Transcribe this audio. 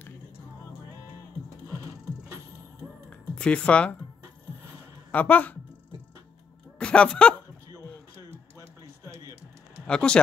FIFA apa? Kenapa? Aku siapa?